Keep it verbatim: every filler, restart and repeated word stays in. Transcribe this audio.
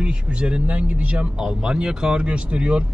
Münih üzerinden gideceğim. Almanya kar gösteriyor.